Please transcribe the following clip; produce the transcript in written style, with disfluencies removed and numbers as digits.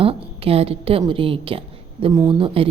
Carrot, മുരിങ്ങയ്ക്ക ഇത് മൂന്നും.